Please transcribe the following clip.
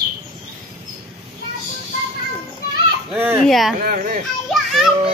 Iya.